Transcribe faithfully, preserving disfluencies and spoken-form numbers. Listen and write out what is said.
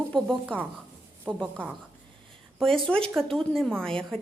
По боках. По боках. Поясочка тут немає.